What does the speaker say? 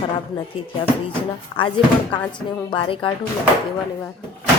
ખરાબ નથી થયા ફ્રીજના. આજે પણ કાચને હું બારે કાઢું ને તો એવા ને એવા.